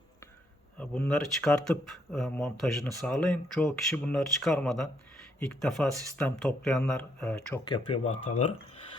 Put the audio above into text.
Bunları çıkartıp montajını sağlayın. Çoğu kişi bunları çıkarmadan, ilk defa sistem toplayanlar çok yapıyor bu hataları.